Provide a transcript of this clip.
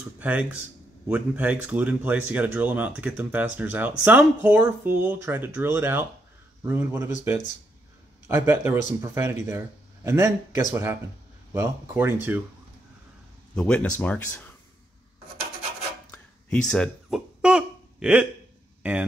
With pegs, wooden pegs glued in place. You got to drill them out to get them fasteners out. Some poor fool tried to drill it out, ruined one of his bits. I bet there was some profanity there. And then, guess what happened? Well, according to the witness marks, he said, it, and